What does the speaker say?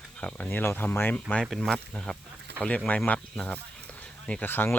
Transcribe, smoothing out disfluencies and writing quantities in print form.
ครับ อันนี้เราทำไม้เป็นมัดนะครับเขาเรียกไม้มัดนะครับ นี่ก็ครั้ง